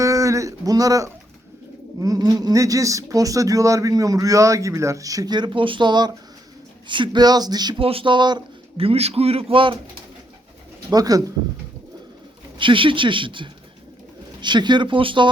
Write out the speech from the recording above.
Böyle bunlara ne cins posta diyorlar bilmiyorum. Rüya gibiler. Şekeri posta var. Süt beyaz dişi posta var. Gümüş kuyruk var. Bakın. Çeşit çeşit. Şekeri posta var.